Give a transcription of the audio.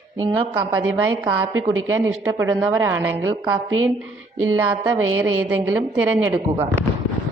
നിങ്ങൾ പതിവായി കാപ്പി കുടിക്കാൻ ഇഷ്ടപ്പെടുന്നവരാണെങ്കിൽ കഫീൻ ഇല്ലാത്ത വേറേതെങ്കിലും തിരഞ്ഞെടുക്കുക.